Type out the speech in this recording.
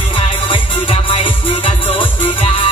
Hai có mấy gì ra mấy gì ra số gì ra.